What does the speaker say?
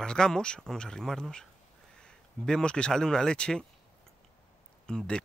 Rasgamos, vamos a arrimarnos, vemos que sale una leche de